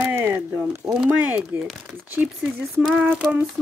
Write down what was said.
Медом, у меді. Чіпси зі смаком.